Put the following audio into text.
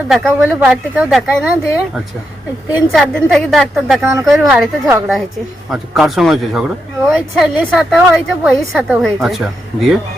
দেখাবো বলে বাড়িতে কেউ দেখায় না, দিয়ে 3-4 দিন থেকে ডাক্তার দেখানো করে বাড়িতে ঝগড়া হয়েছে। আচ্ছা, কার সঙ্গে হয়েছে ঝগড়া? ওই ছেলের সাথে হয়েছে, বইয়ের সাথে হয়েছে। আচ্ছা, দিয়ে?